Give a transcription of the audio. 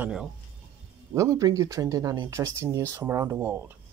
Channel, where we bring you trending and interesting news from around the world.